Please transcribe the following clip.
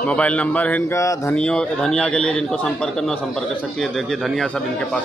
Mobile number है इनका। धनिया के लिए जिनको संपर्क करना हो संपर्क कर सकती है। देखिए धनिया सब इनके पास।